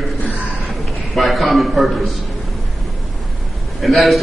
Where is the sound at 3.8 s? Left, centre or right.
Centre.